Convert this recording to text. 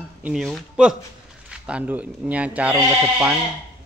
Ini yo, tanduknya carung ke depan.